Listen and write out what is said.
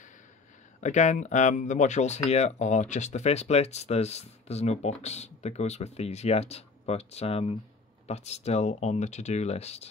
Again, the modules here are just the faceplates. There's no box that goes with these yet, but that's still on the to-do list.